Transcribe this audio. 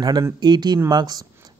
118 marks.